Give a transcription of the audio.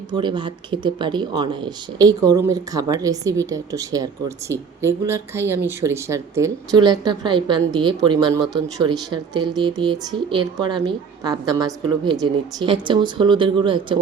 ভরে ভাত খেতে পারি অনায়াসে। এই গরমের খাবার রেসিপিটা একটু শেয়ার করছি। রেগুলার খাই আমি সরিষার তেল। চুলে একটা ফ্রাই প্যান দিয়ে পরিমাণ মতন সরিষার তেল দিয়ে দিয়েছি। এরপর আমি পাবদা মাছগুলো ভেজে নিচ্ছি। 1 চামচ হলুদের গুঁড়ো, 1 চামচ।